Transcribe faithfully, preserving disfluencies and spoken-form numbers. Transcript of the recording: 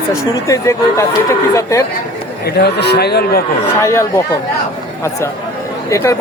আচ্ছা, শুরুতে যে গরুটা আছে এটা কি জাতের? এটা হচ্ছে সাইওয়াল বকন। সাইয়াল বকন। আচ্ছা, এটার।